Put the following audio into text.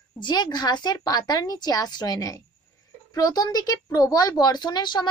যে ঘাসের পাতার নিচে আশ্রয় নেয়। প্রথম দিকে প্রবল বর্ষণের সময়।